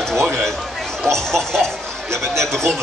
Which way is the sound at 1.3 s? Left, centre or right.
Centre.